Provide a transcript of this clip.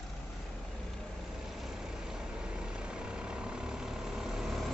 (no speech)